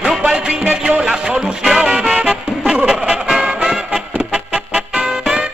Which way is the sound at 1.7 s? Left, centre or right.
Centre.